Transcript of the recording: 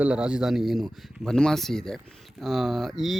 ರಾಜಧಾನಿ ಏನು ಬನವಾಸಿ ಇದೆ. ಈ.